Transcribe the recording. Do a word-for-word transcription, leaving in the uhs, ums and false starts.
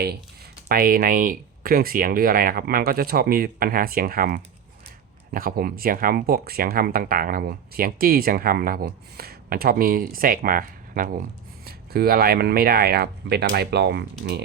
ไปในเครื่องเสียงหรืออะไรนะครับ มันก็จะชอบมีปัญหาเสียงฮัม นะครับผมเสียงฮัมพวกเสียงฮัมต่างๆนะครับผมเสียงจี้เสียงฮัมนะครับผม มันชอบมีแทรกมานะครับผม คืออะไรมันไม่ได้นะครับ เป็นอะไรปลอมนี่